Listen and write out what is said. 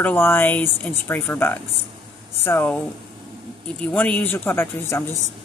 Fertilize and spray for bugs. So if you want to use your Clawbacteria, I'm just